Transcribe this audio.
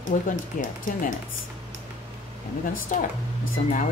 We're going to, yeah, 10 minutes. And we're going to start. So now.